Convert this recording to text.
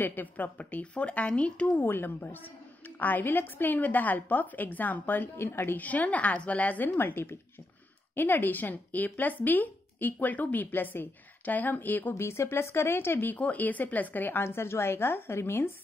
Property for any two whole numbers. I will explain with the help of example in addition as well as in multiplication. In addition, a plus b equal to b plus a. चाहे हम a को b से plus करें, चाहे b को a से plus करें, answer जो आएगा remains.